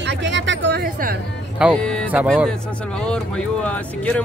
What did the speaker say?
¿A quién Ataco vas a estar? Oh, Salvador. Depende, San Salvador, Juayúa. Si quieren.